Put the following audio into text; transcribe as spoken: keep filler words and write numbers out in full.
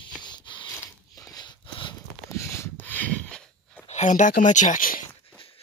Alright, I'm back on my track.